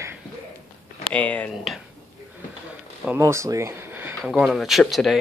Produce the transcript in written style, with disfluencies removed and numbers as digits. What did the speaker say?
And, well, mostly, I'm going on a trip today.